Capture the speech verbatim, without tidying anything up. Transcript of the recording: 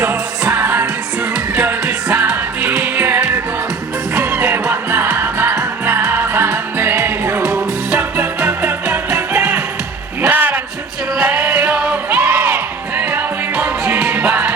사랑의 숨결 그 사이에도 그대와 나만 남았네요. 땅땅땅땅땅땅땅. 나랑 춤출래요? 태양이 뭔지.